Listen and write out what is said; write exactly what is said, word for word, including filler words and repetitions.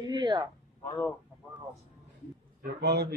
Tomorrow, tomorrow.